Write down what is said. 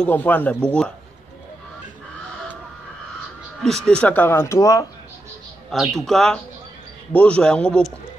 Comprendre boko +243. En tout cas, bozwa yango.